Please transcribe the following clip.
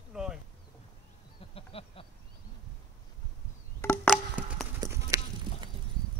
Noin.